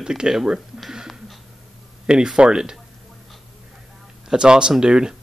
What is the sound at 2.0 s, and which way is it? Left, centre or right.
Speech, right.